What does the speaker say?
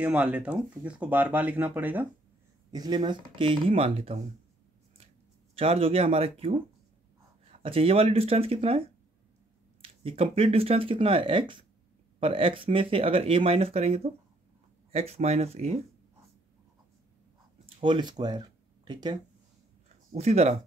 मान लेता हूँ क्योंकि इसको बार बार लिखना पड़ेगा, इसलिए मैं के ही मान लेता हूँ। चार्ज हो गया हमारा क्यू। अच्छा, ये वाली डिस्टेंस कितना है, ये कंप्लीट डिस्टेंस कितना है, एक्स, पर एक्स में से अगर ए माइनस करेंगे तो x minus a whole square, ठीक है। उसी तरह।